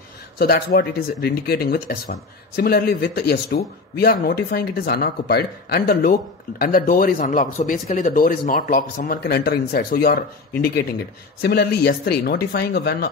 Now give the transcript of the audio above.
So that's what it is indicating with S1. Similarly with S2, we are notifying it is unoccupied and the lock and the door is unlocked. So basically the door is not locked, someone can enter inside. So you are indicating it. Similarly, S3, notifying when